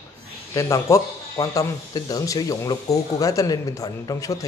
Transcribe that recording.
Trên toàn quốc quan tâm, tin tưởng sử dụng lục cu Cô Gái Tây Ninh Bình Thuận trong suốt thời.